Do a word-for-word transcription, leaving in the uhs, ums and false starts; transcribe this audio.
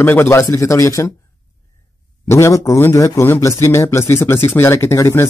मैं एक बार दोबारा से लिख लेता हूँ रिएक्शन। देखो यहाँ पर क्रोमियम जो है chromium plus three में है, प्लस थ्री से प्लस सिक्स में जा रहा है, कितने का डिफरेंस?